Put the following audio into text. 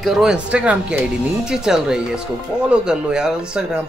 करो। इंस्टाग्राम की आईडी नीचे चल रही है, इसको फॉलो कर लो यार। इंस्टाग्राम।